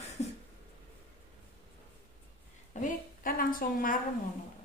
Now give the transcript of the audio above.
Tapi kan langsung marem ngono.